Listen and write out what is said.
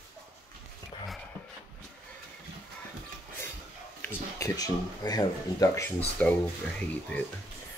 Kitchen. I have induction stove. I hate it.